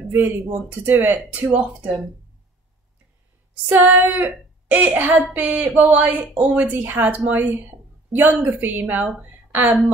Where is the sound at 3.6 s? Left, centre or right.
Right.